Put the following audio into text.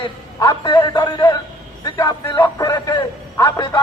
আপনি এই ডরিনের দিকে আপনি লক্ষ্য রেখে আপনি।